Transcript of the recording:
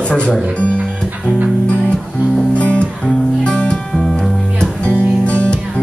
First record.